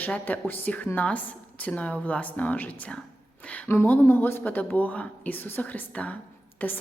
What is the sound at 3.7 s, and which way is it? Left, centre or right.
Speech, left.